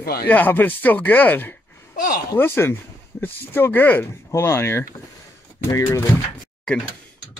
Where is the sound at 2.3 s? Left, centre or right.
Left.